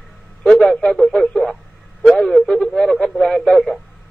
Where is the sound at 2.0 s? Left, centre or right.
Centre.